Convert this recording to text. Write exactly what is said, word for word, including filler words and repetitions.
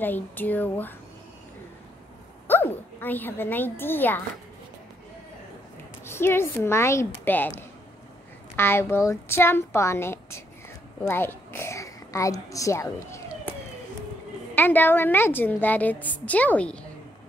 I do? Ooh, I have an idea. Here's my bed. I will jump on it like a jelly. And I'll imagine that it's jelly.